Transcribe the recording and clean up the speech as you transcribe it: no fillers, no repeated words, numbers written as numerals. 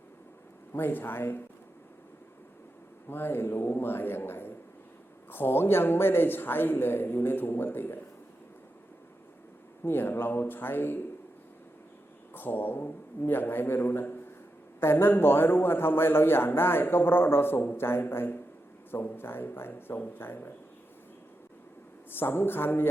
ไม่ใช้ ไม่รู้มาอย่างไง ของยังไม่ได้ใช้เลยอยู่ในถุงพลาสติก เนี่ยเราใช้ ของอย่างไงไม่รู้นะ แต่นั่นบอกให้รู้ว่าทำไมเราอยากได้ก็เพราะเราส่งใจไป ส่งใจไปส่งใจไป สำคัญ